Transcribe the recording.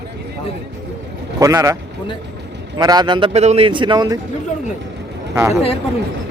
కొన్నారా? మరి అది అంత పెద్ద ఉంది, ఇది చిన్న ఉంది. ఆహా. ఏర్పాటు.